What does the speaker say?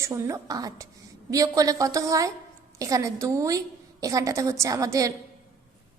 0 8। বিয়োগ করলে কত হয়? এখানে 2, এখানটাতে হচ্ছে আমাদের।